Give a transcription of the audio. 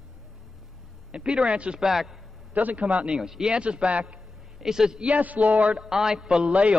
And Peter answers back, doesn't come out in English. He answers back, he says, "Yes, Lord, I phileo